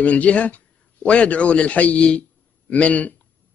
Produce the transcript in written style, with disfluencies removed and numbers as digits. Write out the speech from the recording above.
من جهة، ويدعو للحي من.